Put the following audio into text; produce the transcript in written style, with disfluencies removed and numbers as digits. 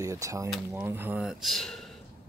The Italian long huts.